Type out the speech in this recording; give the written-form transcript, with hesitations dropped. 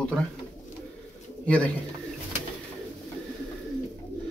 कबूतर है, ये देखें।